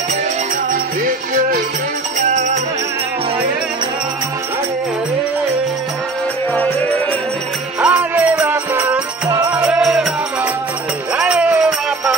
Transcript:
Krishna Krishna, Hare Hare, Hare Rama, Hare Rama.